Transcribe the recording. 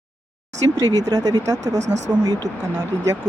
Всім привіт! Рада вітати вас на своєму YouTube каналі. Дякую.